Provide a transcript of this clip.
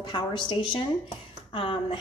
Power Station.